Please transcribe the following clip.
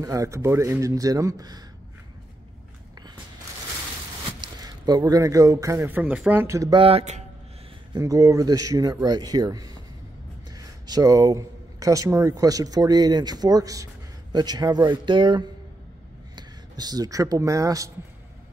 Kubota engines in them. But we're going to go kind of from the front to the back and go over this unit right here. So customer requested 48-inch forks that you have right there. This is a triple mast.